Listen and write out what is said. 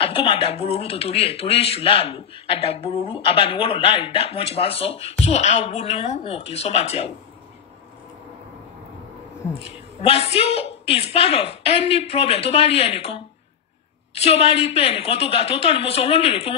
Àbí kó máa dàgbòrò orú tó torí ẹ̀, torí èṣù láàlú àdàgbòrò orú abániwọ́rọ̀ láàrin dá wọ́n ti máa ń sọ. So awo ni wọ́n, wọn kì í sọ́bà tí àwò. Wàsíù is part of any problem. Tó bá rí ẹnìkan, tí ó bá rí pé ẹnìkan tó ga tó tọ́ ni mo sọ, wọ́n lè rí pé.